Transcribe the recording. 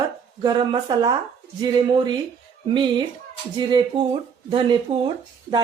गरम मसाला, जिरे मोहरी, मीठ, जिरेपूड, धनेपूड.